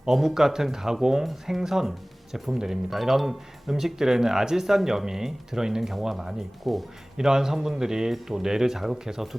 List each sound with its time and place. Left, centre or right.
0.1 s speech: centre
6.7 s speech: centre
7.2 s speech: centre